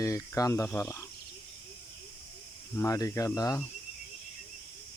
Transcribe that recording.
কান্দাপাড়া মাটি কাটা।